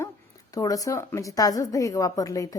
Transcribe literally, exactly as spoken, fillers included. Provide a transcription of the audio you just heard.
थोडंसं म्हणजे ताजंच दही वापरलं इथं.